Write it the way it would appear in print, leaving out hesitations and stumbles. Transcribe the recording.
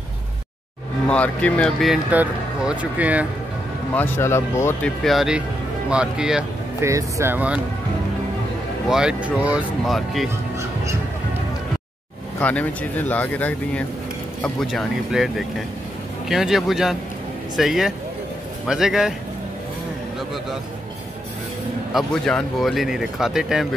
Marquee में अभी inter हो चुके हैं। माशाल्लाह बहुत ही प्यारी मार्की है, फेज 7 वाइट रोज़ मार्की। खाने में चीज़ें ला के रख दी हैं। अब्बू जान की प्लेट देखें। क्यों जी अब्बू जान, सही है? मज़े का है? ज़बरदस्त। अब्बू जान बोल ही नहीं रहे खाते टाइम।